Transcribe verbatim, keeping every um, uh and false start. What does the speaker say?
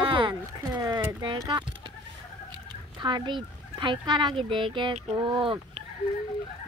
그 내가 다리 발가락이 네 개고.